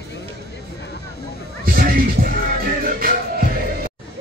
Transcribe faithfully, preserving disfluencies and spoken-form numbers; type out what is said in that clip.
She.